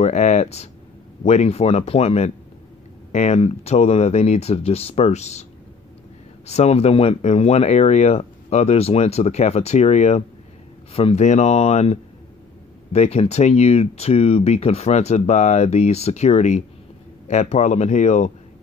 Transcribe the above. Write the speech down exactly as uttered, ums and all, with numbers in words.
Were at waiting for an appointment and told them that they need to disperse. Some of them went in one area, others went to the cafeteria. From then on, they continued to be confronted by the security at Parliament Hill.